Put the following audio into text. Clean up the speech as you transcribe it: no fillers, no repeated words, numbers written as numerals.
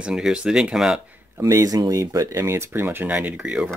Under here, so they didn't come out amazingly, but I mean, it's pretty much a 90-degree overhang.